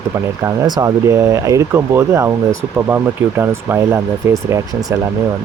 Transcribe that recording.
பண்ணியிருக்காங்க. ஸோ அதோடைய எடுக்கும்போது அவங்க சூப்பரான க்யூட்டான ஸ்மைல், அந்த ஃபேஸ் ரியாக்ஷன்ஸ் எல்லாமே வந்து.